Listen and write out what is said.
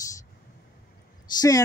Seeing